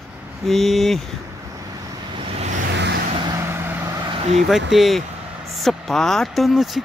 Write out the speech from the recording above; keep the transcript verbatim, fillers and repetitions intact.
E, e vai ter sapato no.